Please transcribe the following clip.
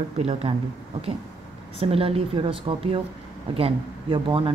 Pillar candle. Okay. Similarly, if you're a Scorpio, again, you're born.